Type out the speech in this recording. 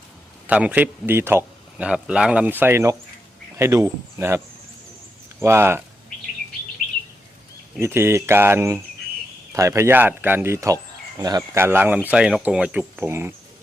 ทำคลิปดีท็อกนะครับล้างลำไส้นก ให้ดูนะครับ ว่า วิธีการ ถ่ายพยาธิการดีท็อกนะครับ การล้างลำไส้นกกรงหัวจุกผม